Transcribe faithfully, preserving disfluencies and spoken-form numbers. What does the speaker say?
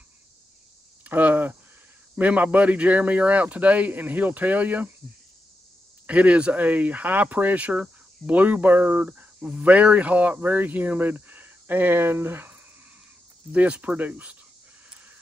Uh, me and my buddy Jeremy are out today, and he'll tell you it is a high pressure bluebird, very hot, very humid, and this produced.